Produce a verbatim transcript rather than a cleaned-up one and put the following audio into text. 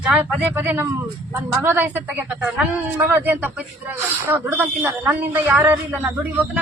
ಪದೇ ಪದೇ ನಮ್ಮ ನನ್ನ ಮಗಳದ ಹೆಸರು ತೆಗಿಯಕತ್ತಾರ. ನನ್ನ ಮಗಳದೇನು ತಪ್ಪೈತಿದ್ರ? ನಾವು ದುಡ್ಕೊಂಡ್ ತಿನ್ನಾರ. ನನ್ನಿಂದ ಯಾರು ಇಲ್ಲ, ನಾ ದುಡಿಬೇಕು.